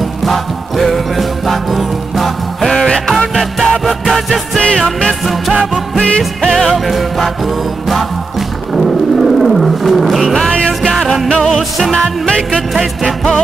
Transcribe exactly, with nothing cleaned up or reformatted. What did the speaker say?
Hurry on the double, 'cause you see I'm in some trouble. Please help. The lion's got a notion I'd make a tasty potion.